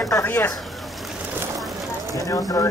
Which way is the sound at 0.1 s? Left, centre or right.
Left.